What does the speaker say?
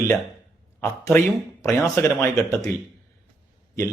അത്രയും പ്രയാസകരമായ ഘട്ടത്തിൽ.